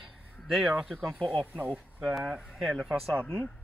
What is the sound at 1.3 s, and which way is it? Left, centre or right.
Speech, left.